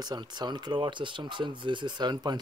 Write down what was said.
And 7 kilowatt system, since this is 7.